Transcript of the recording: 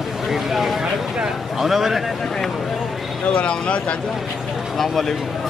అవునా మరి? అవునా చాచా? అస్సలాము అలైకుం.